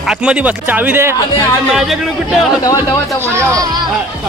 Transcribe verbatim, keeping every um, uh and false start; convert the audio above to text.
आतमध्ये बस, चावी दे. माझ्याकडे कुठं?